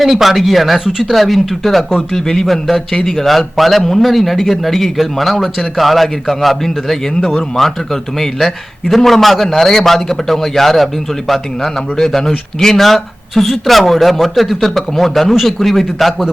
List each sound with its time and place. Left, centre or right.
0.0 s a man's voice: centre